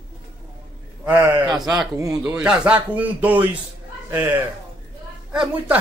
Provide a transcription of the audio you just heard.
Casaco 1, 2. Casaco 1, 2. É muita.